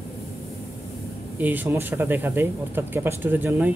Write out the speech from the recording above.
এই সমস্যাটা দেখা দেয়, অর্থাৎ ক্যাপাসিটরের জন্যই।